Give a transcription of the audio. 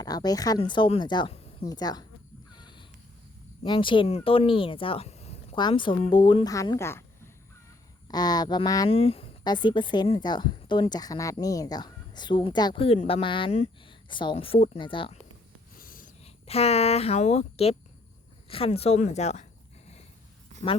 เอาไปคั้นส้มนะเจ้า นี่เจ้า อย่างเช่นต้นนี้นะเจ้า ความสมบูรณ์พันธุ์กะประมาณ 80% นะเจ้า ต้นจะขนาดนี้นะเจ้า สูงจากพื้นประมาณ 2 ฟุตนะเจ้า ถ้าเฮาเก็บคั้นส้มนะเจ้า มัน